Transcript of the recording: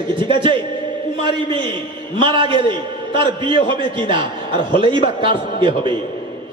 ঠিক আছে? কুমারী মেয়ে মারা গেলে তার বিয়ে হবে কিনা, আর হলেই বা কার সঙ্গে হবে?